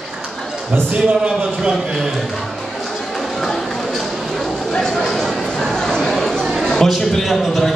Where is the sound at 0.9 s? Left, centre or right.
Centre.